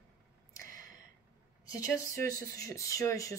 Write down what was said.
Сейчас все еще